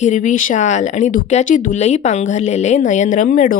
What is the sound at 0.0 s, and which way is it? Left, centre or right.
Speech, left.